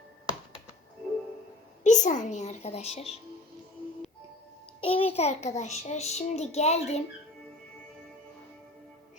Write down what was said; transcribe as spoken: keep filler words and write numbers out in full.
Bir saniye arkadaşlar. Evet arkadaşlar, şimdi geldim.